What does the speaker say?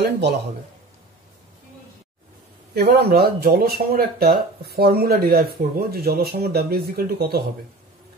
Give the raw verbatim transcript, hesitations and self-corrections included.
বলা হবে। এবার আমরা জলসমর একটা ফর্মুলা ডিরাইভ করব যে জলসমর W is equal to কত হবে।